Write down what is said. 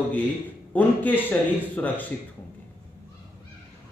होगी, उनके शरीर सुरक्षित होंगे।